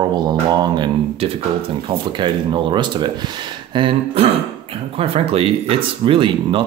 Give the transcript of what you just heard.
And long and difficult and complicated and all the rest of it. And quite frankly, it's really not